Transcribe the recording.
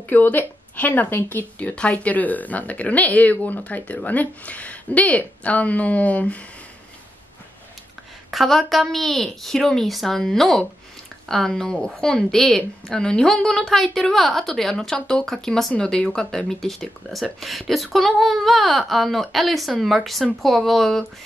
京で変な天気っていうタイトルなんだけどね、英語のタイトルはね。で、川上弘美さんの本で、日本語のタイトルは後でちゃんと書きますので、よかったら見てきてください。で、この本は、アリソン・マークソン・ポーウェル。